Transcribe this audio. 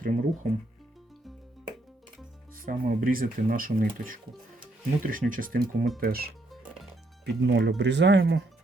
Рухом саме обрізати нашу ниточку. Внутрішню частинку ми теж під ноль обрізаємо.